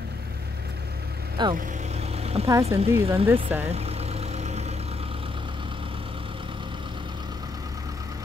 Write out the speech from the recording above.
Oh, I'm passing these on this side.